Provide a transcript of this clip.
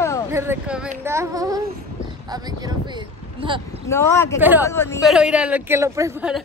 Les recomendamos a Me Quiero Fit. No, no, a que comas bonito. Pero mira lo que lo prepara.